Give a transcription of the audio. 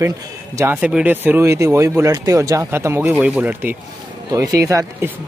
Friend, जहाँ से video शुरू हुई थी वही बुलेट थी और जहाँ ख़त्म होगी वही बुलेट थी। तो इसी के साथ इस